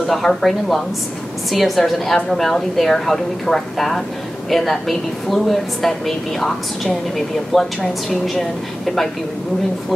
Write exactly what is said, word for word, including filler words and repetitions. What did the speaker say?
The heart, brain, and lungs, see if there's an abnormality there, how do we correct that? And that may be fluids, that may be oxygen, it may be a blood transfusion, it might be removing fluids.